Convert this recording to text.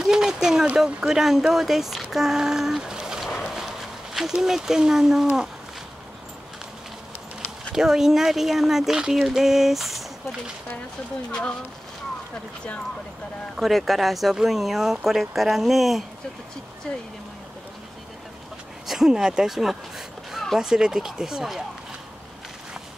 初めてのドッグランどうですか？初めてなの。今日稲荷山デビューです。ここでいっぱい遊ぶんよ、はるちゃん。これから。これから遊ぶんよ、これからね。ちょっとちっちゃい入れ物やけど、お水入れたのか。そうなん、私も忘れてきてさ。そうや。